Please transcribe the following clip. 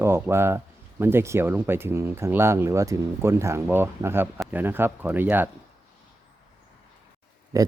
ออกว่ามันจะเขียวลงไปถึงข้างล่างหรือว่าถึงก้นถังบ่นะครับ เดี๋ยวนะครับ ขออนุญาต และ